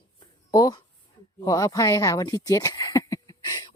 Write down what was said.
โอ้ ขออภัยค่ะ วันที่ 7